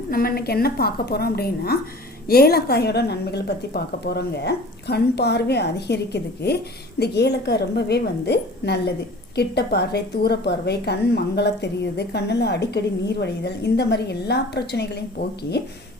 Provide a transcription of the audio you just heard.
நம்ம இன்னைக்கு என்ன பார்க்க போகிறோம் அப்படின்னா, ஏலக்காயோட நன்மைகளை பற்றி பார்க்க போகிறோங்க. கண் பார்வை அதிகரிக்கிறதுக்கு இந்த ஏலக்காய் ரொம்பவே நல்லது. கிட்ட பார்வை, தூர பார்வை, கண் மங்கலாக தெரியுது, கண்ணில் அடிக்கடி நீர் வடிதல், இந்த மாதிரி எல்லா பிரச்சனைகளையும் போக்கி